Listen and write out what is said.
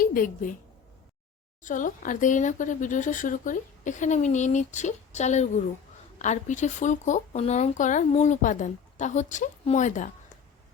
দেখবে। চলো আর দেরি না করে ভিডিওটা শুরু করি। এখানে আমি নিয়ে নিচ্ছি চালের গুঁড়ো, আর পিঠে ফুলকো ও নরম করার মূল উপাদান তা হচ্ছে ময়দা।